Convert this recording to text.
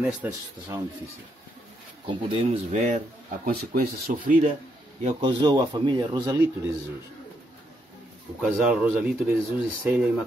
Nesta situação difícil. Como podemos ver, a consequência sofrida e causou à família Rosalito de Jesus. O casal Rosalito de Jesus e Célia.